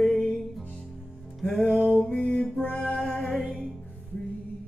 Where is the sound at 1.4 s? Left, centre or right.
Centre.